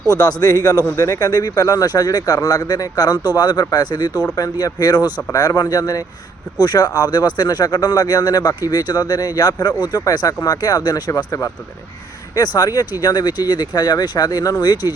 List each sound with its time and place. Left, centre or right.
0.2 s a man's voice: left
12.5 s a man's voice: left